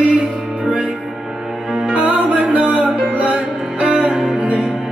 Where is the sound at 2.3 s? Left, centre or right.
Right.